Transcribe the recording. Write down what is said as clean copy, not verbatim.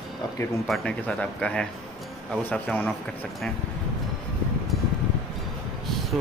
आपके room partner के साथ आपका है, आप उस हिसाब से ऑन ऑफ कर सकते हैं।